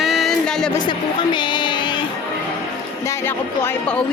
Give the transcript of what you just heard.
Lalabas na po kami. Dahil ako po ay pauwi.